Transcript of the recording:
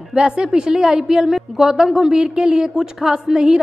वैसे पिछले आईपीएल में गौतम गंभीर के लिए कुछ खास नहीं।